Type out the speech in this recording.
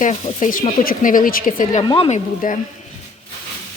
Оцей шматочок невеличкий, це для мами буде.